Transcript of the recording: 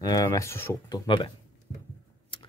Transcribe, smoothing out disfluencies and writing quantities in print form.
Messo sotto, vabbè.